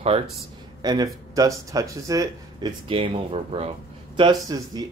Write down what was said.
Parts, and if dust touches it, it's game over, bro. Dust is the